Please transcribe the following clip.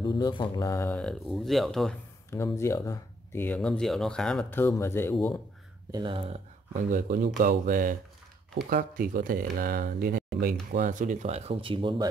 Đun nước hoặc là uống rượu thôi, ngâm rượu thôi. Thì ngâm rượu nó khá là thơm và dễ uống, nên là mọi người có nhu cầu về khúc khắc thì có thể là liên hệ mình qua số điện thoại 0947.